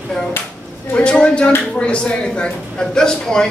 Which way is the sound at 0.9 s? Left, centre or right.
Centre.